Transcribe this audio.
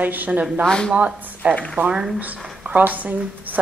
Of 9 lots at Barnes Crossing.